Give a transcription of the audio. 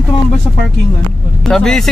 Tumambay sa parkingan. Sa BC.